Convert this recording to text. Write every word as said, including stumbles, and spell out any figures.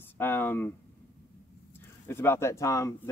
Um, it's about that time.